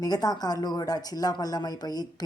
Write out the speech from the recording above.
మిగతా కార్లు కూడా చిల్లాపల్లమైపోయి.